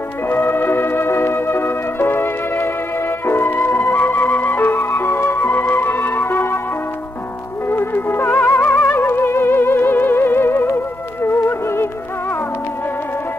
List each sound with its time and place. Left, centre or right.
0.3 s music: left
7.6 s music: left